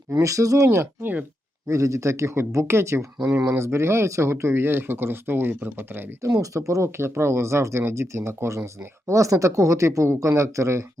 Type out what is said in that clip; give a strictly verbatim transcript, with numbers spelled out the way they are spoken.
В міжсезоння. І от в вигляді таких от букетів вони в мене зберігаються готові, я їх використовую при потребі. Тому стопорок, як правило, завжди надітий на кожен з них. Власне, такого типу конектори.